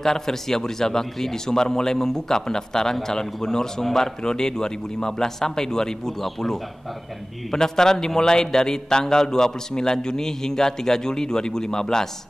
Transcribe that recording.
Golkar versi Aburizal Bakrie di Sumbar mulai membuka pendaftaran calon gubernur Sumbar periode 2015 sampai 2020. Pendaftaran dimulai dari tanggal 29 Juni hingga 3 Juli 2015.